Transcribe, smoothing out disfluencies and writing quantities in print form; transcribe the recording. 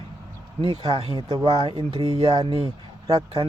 Niggahetvā indriyāni rakkhanti.